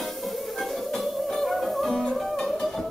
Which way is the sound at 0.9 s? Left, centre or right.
Centre.